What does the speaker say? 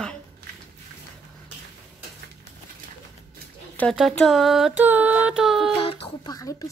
Ta ta ta ta ta. Faut pas trop parler.